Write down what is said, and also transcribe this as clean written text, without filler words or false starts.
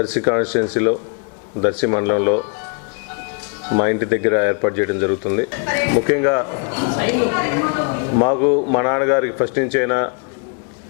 దర్శి కాన్స్టిట్యున్సీలో దర్శి మండలంలో మా ఇంటి దగ్గర ఏర్పాటు చేయడం జరుగుతుంది. ముఖ్యంగా మాకు మా నాన్నగారికి ఫస్ట్ నుంచి అయినా.